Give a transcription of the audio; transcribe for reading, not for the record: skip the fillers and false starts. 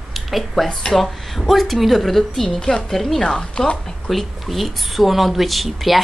E questo, ultimi due prodottini che ho terminato, eccoli qui, sono due ciprie.